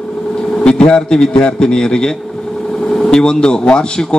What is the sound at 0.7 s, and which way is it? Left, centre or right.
A man's voice, left.